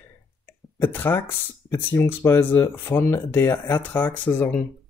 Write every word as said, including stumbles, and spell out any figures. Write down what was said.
Betrags- beziehungsweise von der Ertragssaison.